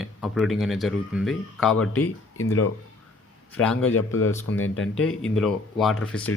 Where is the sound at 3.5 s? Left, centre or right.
Centre.